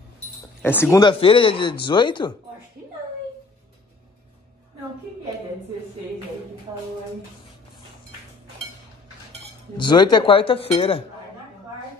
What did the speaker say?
É segunda-feira, dia 18? Eu acho que não, hein? Não, o que que é dia 16 aí que falou aí? 18 é quarta-feira.